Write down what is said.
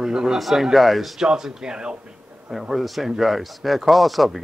We're the same guys. Johnson can't help me. Yeah, we're the same guys. Yeah, call us up.